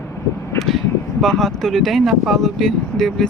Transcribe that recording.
Багато людей на палубі дивляться.